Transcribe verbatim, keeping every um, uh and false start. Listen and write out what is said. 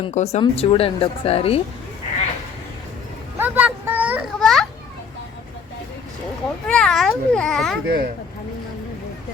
కోసం చూడండి ఒకసారి. పచ్చిదే.